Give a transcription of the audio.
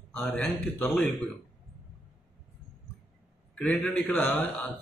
ఆ ర్యాంక్కి త్వరలో వెళ్ళిపోయాం. ఇక్కడ ఏంటంటే ఇక్కడ